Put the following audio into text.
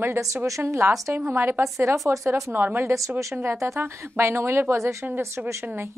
Distribution. Last time हमारे पास सिर्फ और सिर्फ नॉर्मल डिस्ट्रीब्यूशन रहता था, binomial Poisson distribution नहीं।